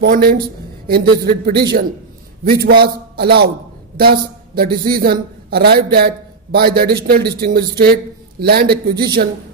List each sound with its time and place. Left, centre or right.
0.0 s a man's voice: right